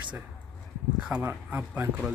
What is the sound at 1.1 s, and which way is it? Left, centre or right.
Speech, right.